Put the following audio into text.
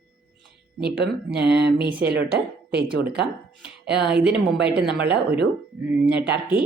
ഇനിയിപ്പം മീശയിലോട്ട് തേച്ച് കൊടുക്കാം. ഇതിന് മുമ്പായിട്ട് നമ്മൾ ഒരു ടർക്കി.